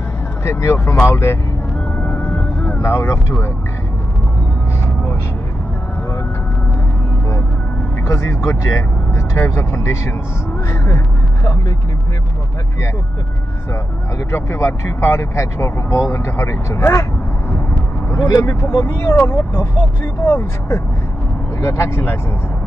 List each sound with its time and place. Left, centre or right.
0.4 s speech: left
2.0 s music: left
2.8 s speech: left
8.1 s speech: left
14.3 s speech: left
18.1 s speech: left
18.9 s speech: left